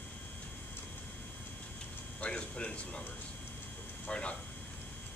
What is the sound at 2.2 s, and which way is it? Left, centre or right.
Speech, left.